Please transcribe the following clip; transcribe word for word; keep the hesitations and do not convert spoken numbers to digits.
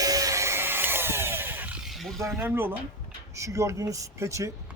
Burada önemli olan şu gördüğünüz peçi.